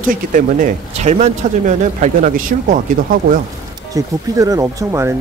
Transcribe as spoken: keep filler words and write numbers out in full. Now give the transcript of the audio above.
있기 때문에 잘만 찾으면은 발견하기 쉬울 것 같기도 하고요. 지금 구피들은 엄청 많은데.